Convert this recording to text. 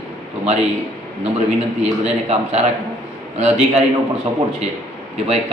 તો મારી નમ્ર વિનંતી, એ બધાને કામ સારા કરો અને અધિકારીનો પણ સપોર્ટ છે કે ભાઈ.